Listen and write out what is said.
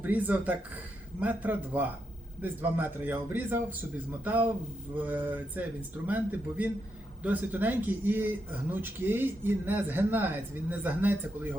Обрізав так метра два. Десь 2 метри я обрізав, собі змотав в інструменти, бо він досить тоненький і гнучкий, і не згинається, він не загнеться, коли його.